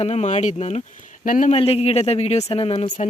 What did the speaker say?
ಮಾಡಿದ್ದು ನಾನು. ನನ್ನ ಮಲ್ಲಿಗೆ ಗಿಡದ ವೀಡಿಯೋಸನ್ನು ನಾನು.